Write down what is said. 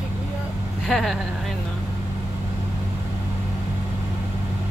Pick me up. I know.